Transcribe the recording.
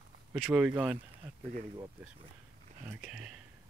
Which way are we going? We're going to go up this way. Okay.